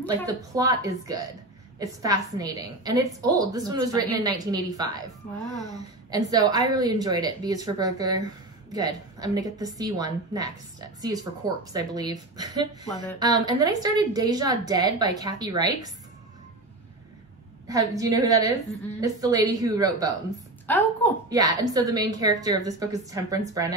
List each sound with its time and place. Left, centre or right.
0.1 s a woman's voice: centre
17.6 s a woman's voice: centre
20.6 s a woman's voice: centre
21.3 s a woman's voice: centre